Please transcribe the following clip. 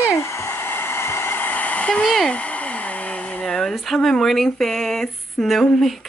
Here. Come here. Good morning, you know, I just have my morning face, no makeup.